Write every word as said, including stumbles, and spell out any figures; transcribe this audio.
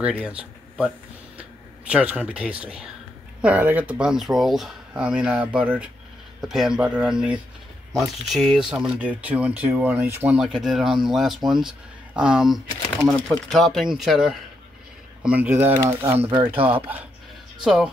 Ingredients, but I'm sure it's gonna be tasty. All right, I got the buns rolled. I mean, I buttered the pan buttered underneath. Muenster cheese. I'm gonna do two and two on each one like I did on the last ones. Um, I'm gonna put the topping cheddar. I'm gonna do that on, on the very top. So.